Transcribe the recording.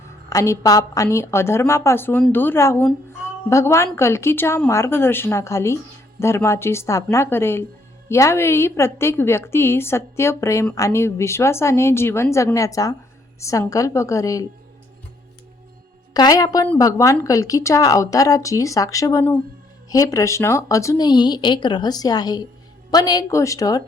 आणि पाप आणि अधर्मापासून दूर राहून भगवान कल्कीच्या मार्गदर्शनाखाली धर्माची स्थापना करेल. यावेळी प्रत्येक व्यक्ती सत्य, प्रेम आणि विश्वासाने जीवन जगण्याचा संकल्प करेल. काय आपण भगवान कल्कीच्या अवताराची साक्ष बनू? हे प्रश्न अजूनही एक रहस्य आहे. पण एक गोष्ट.